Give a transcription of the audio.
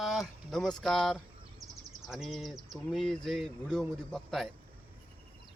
नमस्कार. आणि तुम्ही जे व्हिडिओमध्ये बघताय.